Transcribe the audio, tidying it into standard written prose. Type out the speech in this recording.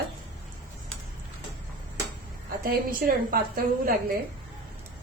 आता हे मिश्रण पातळ होऊ लागले.